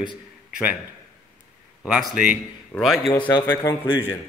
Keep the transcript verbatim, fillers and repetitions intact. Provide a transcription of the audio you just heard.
Trend. Lastly, write yourself a conclusion.